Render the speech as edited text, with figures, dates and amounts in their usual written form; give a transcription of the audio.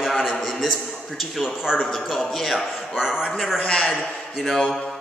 on in this particular part of the Gulf, yeah. Or I've never had, you know,